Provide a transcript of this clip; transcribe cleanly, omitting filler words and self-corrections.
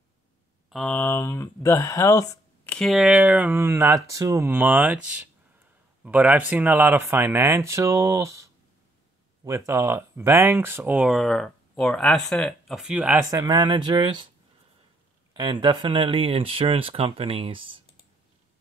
The healthcare, not too much, but I've seen a lot of financials with banks or a few asset managers, and definitely insurance companies.